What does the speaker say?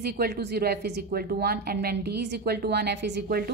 Is equal to 0, f is equal to 1, and when d is equal to 1, f is equal to